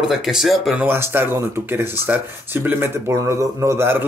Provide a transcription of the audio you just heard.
Que sea, pero no va a estar donde tú quieres estar, simplemente por no darle.